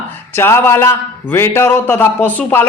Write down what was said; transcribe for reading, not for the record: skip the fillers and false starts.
ચાવાલા, વેટરો તથા પશુપાલકો.